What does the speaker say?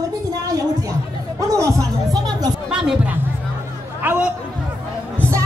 Ne nyinaa yɛ wo dea. Wo ne wɔfa no fama brɔfo ma me bra. Awo. Saa.